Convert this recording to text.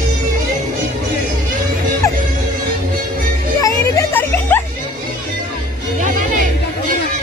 Yang ini dia tarik.